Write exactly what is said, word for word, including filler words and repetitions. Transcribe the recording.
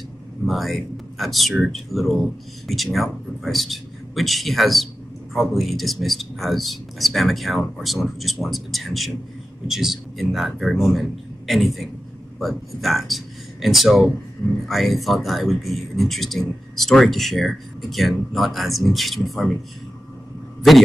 My absurd little reaching out request, which he has probably dismissed as a spam account or someone who just wants attention, which is in that very moment anything but that. And so I thought that it would be an interesting story to share, again, not as an engagement farming video.